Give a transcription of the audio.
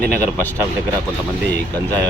Nagar bus stop దగ్గర కొంతమంది గంజాయి.